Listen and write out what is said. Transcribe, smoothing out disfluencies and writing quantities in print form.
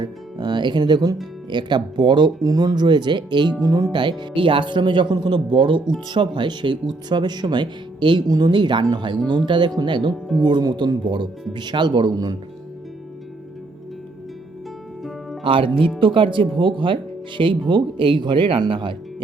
এখানে দেখুন একটা বড় উনুন রয়েছে। এই উনুনটায় এই আশ্রমে যখন কোনো বড় উৎসব হয় সেই উৎসবের সময় এই উনুনেই রান্না হয়। উনুনটা দেখুন একদম কুয়োর মতন বড়, বিশাল বড় উনুন। আর নিত্যকার যে ভোগ হয় সেই ভোগ এই ঘরে রান্না হয়।